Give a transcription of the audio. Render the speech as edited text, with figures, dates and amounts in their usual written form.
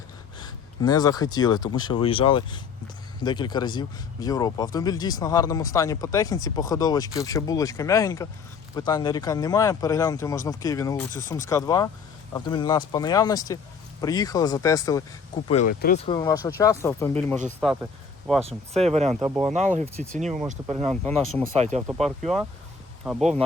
Не захотіли, тому що виїжджали декілька разів в Європу. Автомобіль дійсно в гарному стані по техніці, по ходовочці, взагалі булочка м'ягенька. Питань нарікань немає. Переглянути можна в Києві на вулиці Сумська, 2. Автомобіль у нас по наявності. Приїхали, затестили, купили. 30 хвилин вашого часу, автомобіль може стати вашим. Цей варіант або аналоги в цій ціні ви можете переглянути на нашому сайті автопарк.ua або в